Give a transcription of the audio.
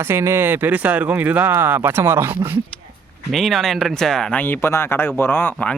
பசைன்னு பெருசாக இருக்கும். இதுதான் பச்சை மரம். மெயினான என்ட்ரன்ஸை நாங்கள் இப்போ தான் கடக்க போகிறோம். வாங்க.